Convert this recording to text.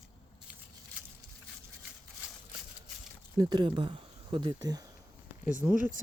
Не треба ходити із ножицями.